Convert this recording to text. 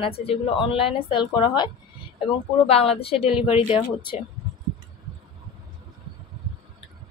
আছে যেগুলো অনলাইনে সেল করা হয় এবং পুরো বাংলাদেশে ডেলিভারি দেওয়া হচ্ছে।